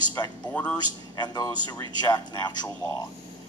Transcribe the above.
Respect borders and those who reject natural law.